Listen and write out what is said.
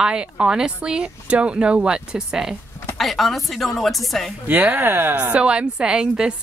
I honestly don't know what to say. I honestly don't know what to say. Yeah. So I'm saying this.